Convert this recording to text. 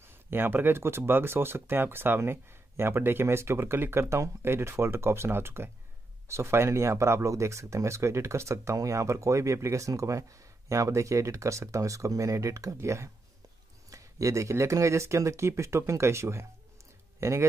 यहाँ पर गाइस कुछ बग्स हो सकते हैं आपके सामने। यहाँ पर देखिए मैं इसके ऊपर क्लिक करता हूँ, एडिट फोल्डर का ऑप्शन आ चुका है। सो फाइनली यहाँ पर आप लोग देख सकते हैं मैं इसको एडिट कर सकता हूँ। यहाँ पर कोई भी एप्लीकेशन को मैं यहाँ पर देखिए एडिट कर सकता हूँ, इसको मैंने एडिट कर लिया है, ये देखिए। लेकिन गाइस इसके अंदर कीप स्टॉपिंग का इशू है, यानी कि।